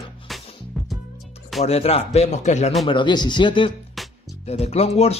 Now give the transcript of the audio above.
Por detrás vemos que es la número 17 de The Clone Wars.